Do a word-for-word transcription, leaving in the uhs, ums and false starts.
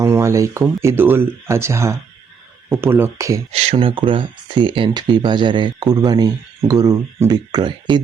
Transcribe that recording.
আলাইকুম। ঈদ উল আজহা উপলক্ষে Sonakura C and B বাজারে কুরবানি গরু বিক্রয়। ঈদ।